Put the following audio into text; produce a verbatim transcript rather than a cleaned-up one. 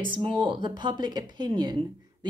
It's more the public opinion.